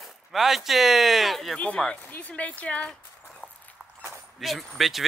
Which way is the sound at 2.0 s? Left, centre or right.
Left.